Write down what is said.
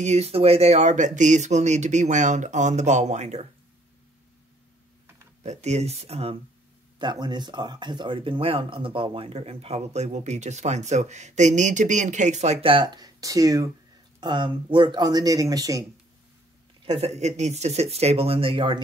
Used the way they are, but these will need to be wound on the ball winder. But these, that one has already been wound on the ball winder and probably will be just fine. So they need to be in cakes like that to work on the knitting machine, because it needs to sit stable and the yarn